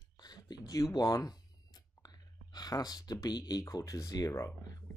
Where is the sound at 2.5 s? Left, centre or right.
Left.